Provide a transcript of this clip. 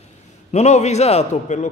Non ho avvisato per.